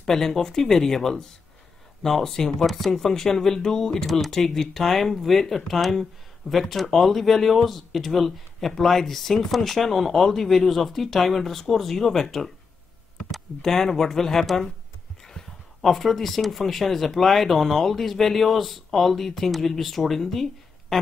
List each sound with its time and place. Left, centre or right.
0.0 s speech: centre
13.6 s speech: centre
20.9 s a sound: centre